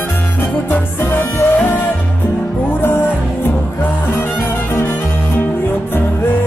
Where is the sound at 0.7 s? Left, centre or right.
Left.